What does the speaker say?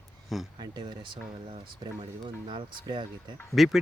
ಆ್ಯಂಟಿವೈರಸ್ಸು ಅವೆಲ್ಲ ಸ್ಪ್ರೇ ಮಾಡಿದ್ವಿ. ಒಂದು ನಾಲ್ಕು ಸ್ಪ್ರೇ ಆಗೈತೆ. BP.